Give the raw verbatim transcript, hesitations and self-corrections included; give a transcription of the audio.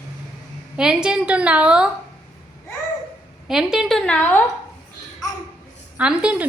ఏం తింటున్నావు? ఏం తింటున్నావు? అమ్ తింటున్నావు.